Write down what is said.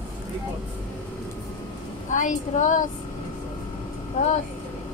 Ay, Ross. Ross.